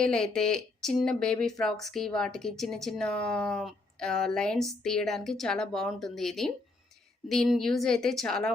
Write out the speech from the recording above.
అయితే చిన్న బేబీ ఫ్రాక్స్కి వాటికి చిన్న చిన్న లైన్స్ తీయడానికి చాలా బాగుంటుంది ఇది. దీని యూజ్ అయితే చాలా.